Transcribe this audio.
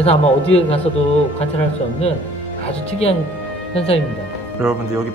그래서 아마 어디에 가서도 관찰할 수 없는 아주 특이한 현상입니다. 여러분들 여기.